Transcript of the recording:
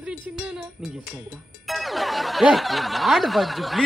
ಚಿನ್ನನ. ನಿಂಗೆ ಇಷ್ಟ ಆಯ್ತಾ? ಮಾಡು ಪಜ್ಜು.